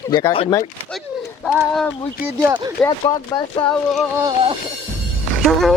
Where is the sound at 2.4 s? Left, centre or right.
Centre.